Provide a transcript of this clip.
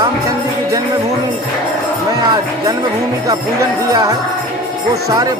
रामचंद्र जी की जन्मभूमि में आज जन्मभूमि का पूजन किया है। वो सारे।